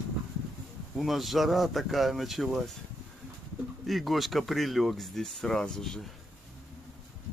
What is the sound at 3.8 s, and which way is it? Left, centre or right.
Speech, centre.